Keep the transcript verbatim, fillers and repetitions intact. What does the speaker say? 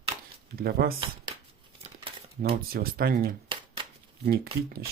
Для вас на оці останні дні квітня.